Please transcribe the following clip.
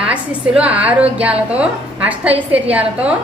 ఆశీస్సులు ఆరోగ్యాలతో అష్టైశ్వర్యాలతో.